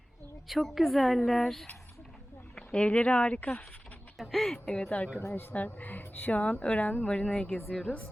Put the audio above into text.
Çok güzeller. Evleri harika. Evet arkadaşlar, şu an Ören Marina'ya geziyoruz.